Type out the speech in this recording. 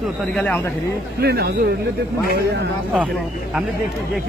तरिकाले आउँदाखेरि प्लेन हजुरहरूले देख्नुभयो? हामीले देख्यो।